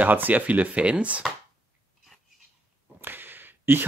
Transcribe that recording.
Er hat sehr viele Fans. Ich